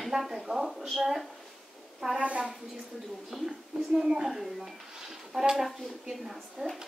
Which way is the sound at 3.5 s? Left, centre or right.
Centre.